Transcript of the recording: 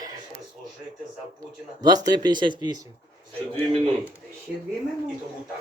Пішли служити за Путіна. 23:58. Ще 2 минути. Ще 2 минути. І тому так.